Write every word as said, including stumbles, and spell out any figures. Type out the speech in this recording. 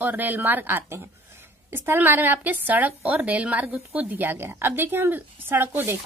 और रेल मार्ग आते हैं। स्थल मार्ग में आपके सड़क और रेल मार्ग को दिया गया है। अब देखिए हम सड़क को देखते।